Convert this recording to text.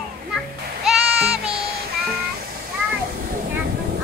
海は白いな。